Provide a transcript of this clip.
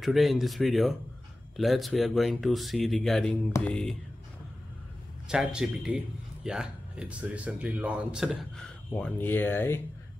Today in this video, we are going to see regarding the ChatGPT. Yeah, it's recently launched one AI.